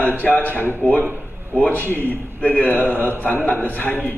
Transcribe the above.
加强国际那个展览的参与。